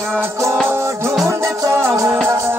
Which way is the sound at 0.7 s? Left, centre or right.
Right.